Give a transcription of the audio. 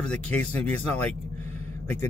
The case may be. It's not like the